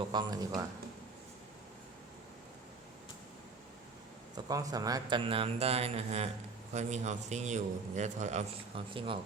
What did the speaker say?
ตัวกล้องกันดีกว่า ตัวกล้องสามารถกันน้ำได้นะฮะเพราะมี housing อยู่ เดี๋ยวถอดเอา housing ออก.